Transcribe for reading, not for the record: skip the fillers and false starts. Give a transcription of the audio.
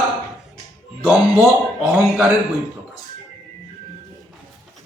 দম্ভ অহংকারের বহিঃপ্রকাশ।